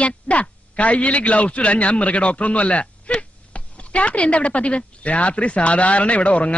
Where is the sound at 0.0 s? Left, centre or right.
Left.